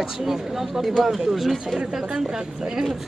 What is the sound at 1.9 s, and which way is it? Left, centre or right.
Speech, centre.